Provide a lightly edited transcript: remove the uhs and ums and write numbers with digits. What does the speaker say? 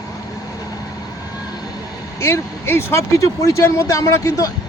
এই সব কিছু পরিচয়ের মধ্যে আমরা কিন্তু